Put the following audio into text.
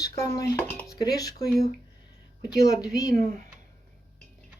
З кришкою. Хотіла дві, ну.